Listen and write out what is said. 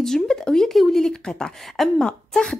كيتجمد وهي كيولي لك قطع. اما تاخذ.